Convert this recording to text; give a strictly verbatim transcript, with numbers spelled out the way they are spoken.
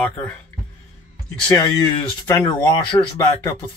You can see I used fender washers backed up with